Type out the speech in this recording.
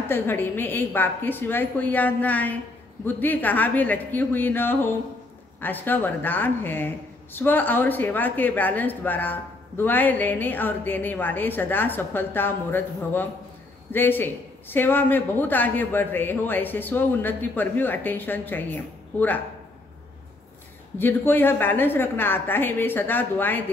घड़ी में एक बाप के सिवाय कोई याद न आए, बुद्धि कहाँ भी लटकी हुई न हो। आज का वरदान है स्व और सेवा के बैलेंस द्वारा दुआएं लेने और देने वाले सदा सफलता मूर्त भव। जैसे सेवा में बहुत आगे बढ़ रहे हो, ऐसे स्व उन्नति पर भी अटेंशन चाहिए पूरा। जिनको यह बैलेंस रखना आता है वे सदा दुआएं।